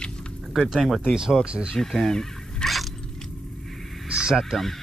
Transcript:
A good thing with these hooks is you can set them.